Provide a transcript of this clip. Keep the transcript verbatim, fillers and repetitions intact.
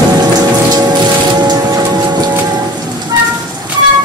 (no speech)